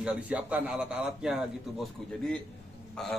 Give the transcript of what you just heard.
Tinggal disiapkan alat-alatnya gitu bosku. Jadi